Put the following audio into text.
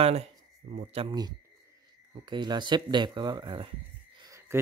Này 100.000. Cây lá xếp đẹp các bác ạ. Cây.